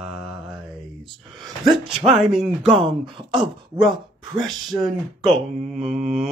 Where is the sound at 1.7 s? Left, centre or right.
Right.